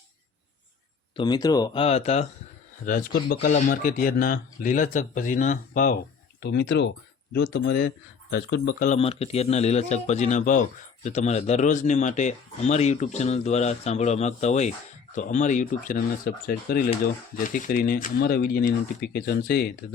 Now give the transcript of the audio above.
તો મિત્રો, આ હતા રાજકોટ બકાલા માર્કેટ યાર્ડના લીલા શાકભાજીના ભાવ. તો મિત્રો, જો તમારે રાજકોટ બકાલા માર્કેટ યાર્ડના લીલા શાકભાજીના ભાવ જો તમારે દરરોજને માટે અમારી યુટ્યુબ ચેનલ દ્વારા સાંભળવા માગતા હોય તો અમારી યુટ્યુબ ચેનલને સબસ્ક્રાઈબ કરી લેજો, જેથી કરીને અમારા વિડીયોની નોટિફિકેશન છે તે.